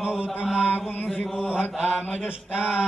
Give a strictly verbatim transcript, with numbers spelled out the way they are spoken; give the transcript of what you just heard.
तमागुंसि गोहतामजुष्टा।